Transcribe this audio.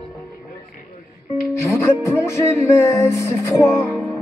Je voudrais plonger mais c'est froid.